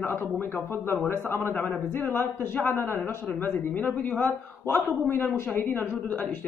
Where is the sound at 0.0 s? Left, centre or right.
Left.